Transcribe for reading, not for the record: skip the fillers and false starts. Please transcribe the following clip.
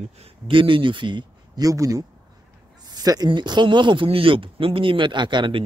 Génne ñu fii, yóbbu ñu sa xaw moo xam fu mu ñu yóbbu, même bu ñuy mettre en quarantaine.